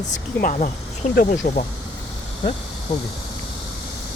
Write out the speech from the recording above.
습기가 많아. 손 대보셔봐. 예? 거기.